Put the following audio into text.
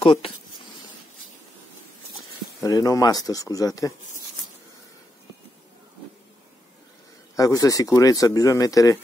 Renault Master, scusate. A questa sicurezza bisogna mettere.